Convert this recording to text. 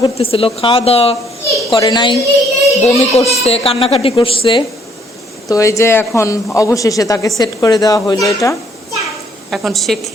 করতেছিল, খাওয়া দাওয়া করে নাই, বমি করছে, কান্নাকাটি করছে। তো এই যে এখন অবশেষে তাকে সেট করে দেওয়া হইলো এটা। এখন সে।